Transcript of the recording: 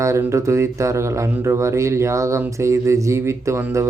என்று துதித்தார்கள். அன்று வரையில் யாகம் செய்து ஜீவித்து வந்தவர்.